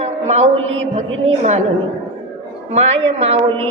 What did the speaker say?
माऊली भगिनी मानुनी, माय माऊली.